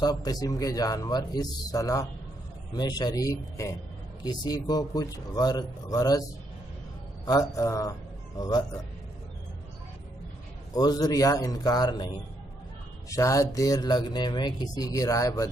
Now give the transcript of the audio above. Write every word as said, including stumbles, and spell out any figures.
सब किस्म के जानवर इस सलाह में शरीक हैं। किसी को कुछ गरज़, उज़्र या इनकार नहीं। शायद देर लगने में किसी की राय।